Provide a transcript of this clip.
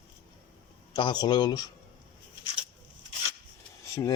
Daha kolay olur. Şimdi.